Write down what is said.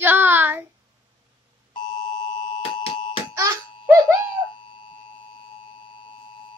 God.